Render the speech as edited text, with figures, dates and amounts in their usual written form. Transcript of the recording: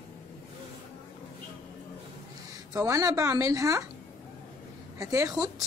فوانا بعملها هتاخد.